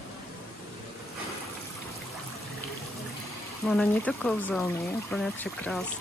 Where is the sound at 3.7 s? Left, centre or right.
Centre.